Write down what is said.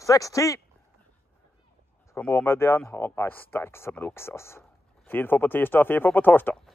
6-10. Så kommer Mohammed igjen. Han er sterk som en okse, altså. Fin for på tirsdag, fin for på torsdag.